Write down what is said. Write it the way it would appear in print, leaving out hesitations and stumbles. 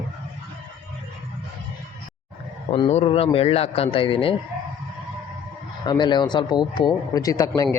ಒಂದು 100 ಗ್ರಾಮ್ ಎಳ್ಳು ಹಾಕ್ಕಂತ ಇದ್ದೀನಿ. ಆಮೇಲೆ ಒಂದು ಸ್ವಲ್ಪ ಉಪ್ಪು ರುಚಿಗೆ ತಕ್ಕನಂಗೆ.